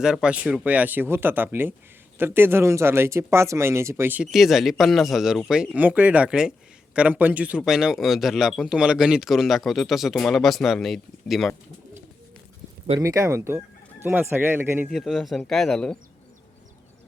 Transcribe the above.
1500 रुपये असे होतात आपले. तर ते धरून चालायचे 5 महिन्याचे पैसे, ते झाले 50,000 रुपये मोकळे ढाकळे. कारण 25 रुपयांना धरलं आपण. तुम्हाला गणित करून दाखवतो, तसं तुम्हाला बसणार नाही दिमाग. बरं, मी काय म्हणतो, तुम्हाला सगळ्याला गणित येतच असेल. काय झालं?